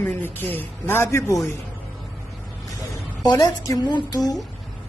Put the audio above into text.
Communiqué nabi boye, Paulette Kimuntu.